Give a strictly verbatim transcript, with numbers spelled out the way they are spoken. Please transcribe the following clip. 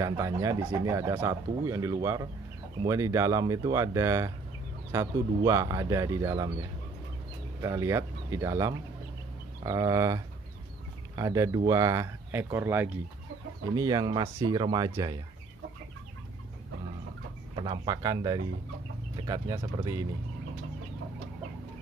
Jantannya di sini ada satu yang di luar, kemudian di dalam itu ada satu dua ada di dalamnya. Kita lihat di dalam uh, ada dua ekor lagi. Ini yang masih remaja ya. Hmm, penampakan dari dekatnya seperti ini.